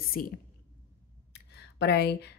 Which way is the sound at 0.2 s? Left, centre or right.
Left.